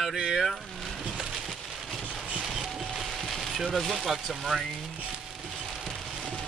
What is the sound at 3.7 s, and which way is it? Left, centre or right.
Speech, centre.